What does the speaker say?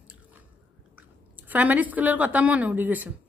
Primary স্কুলের কথা মনে উঠে গেছে।